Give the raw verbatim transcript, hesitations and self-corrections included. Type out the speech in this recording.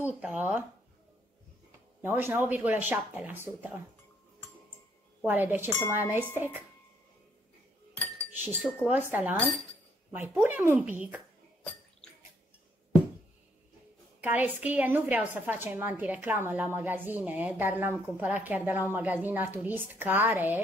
nouăzeci și nouă virgulă șapte la sută. Oare de ce să mai amestec? Și sucul ăsta la mai punem un pic, care scrie, nu vreau să facem antireclamă la magazine, dar l-am cumpărat chiar de la un magazin naturist care